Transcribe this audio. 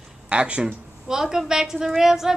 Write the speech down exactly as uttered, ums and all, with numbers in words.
Action. Welcome back to the Rams.